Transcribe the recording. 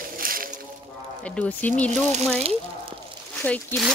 ไปดูซิมีลูกไหม เคยกินหรือ